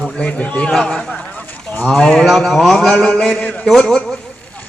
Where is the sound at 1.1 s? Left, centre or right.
Centre.